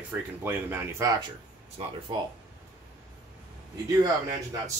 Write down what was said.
Freaking blame the manufacturer. It's not their fault. You do have an engine that's